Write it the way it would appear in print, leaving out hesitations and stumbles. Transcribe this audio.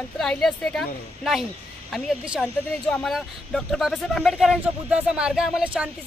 राहिले असते का? नाही. आम्ही अगदी शांततेने जो आम्हाला डॉक्टर बाबासाहेब आंबेडकरांचा बुद्धाचा मार्ग आम्हाला शांती.